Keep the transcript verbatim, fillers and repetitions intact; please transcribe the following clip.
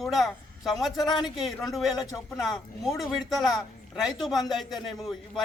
కూడా సంవత్సరానికి రెండు వేల చొప్పున మూడు విడతల రైతు బంధు అయితేనేమో.